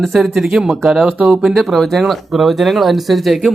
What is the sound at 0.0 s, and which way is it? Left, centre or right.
Speech, centre.